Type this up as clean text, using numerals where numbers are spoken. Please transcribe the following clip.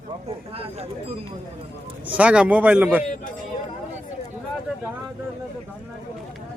सांगा mobile number.